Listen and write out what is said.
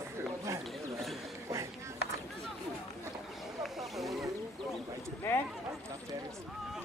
Ne?